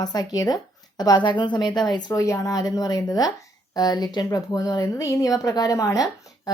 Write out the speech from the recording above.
പാസ്സാക്കിയത്. അത് പാസ്സാക്കുന്ന സമയത്ത് വൈസ്രോയി ആണ് ആരെന്ന് പറയുന്നത്? ലിറ്റൺ പ്രഭു എന്ന് പറയുന്നത്. ഈ നിയമപ്രകാരമാണ്.